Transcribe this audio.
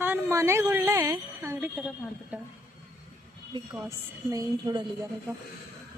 ಅವನ ಮನೆಗಳನ್ನೇ ಅಂಗಡಿ ಥರ ಮಾಡಿಬಿಟ್ಟ, because main ರೋಡಲ್ಲಿದ್ದಾರೆ ಈಗ.